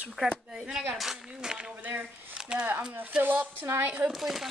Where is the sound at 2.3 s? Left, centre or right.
Right.